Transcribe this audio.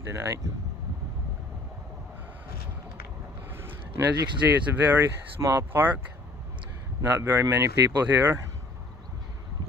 Tonight. And as you can see, it's a very small park. Not very many people here.